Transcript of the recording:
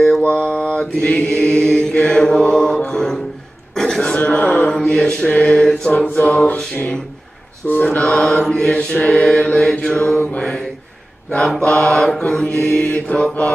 Wa Di Gewo Kun Sunam Yeshe Tsok Shin Sunam Yeshe Le Jungwe Nampa Kunyi Topa.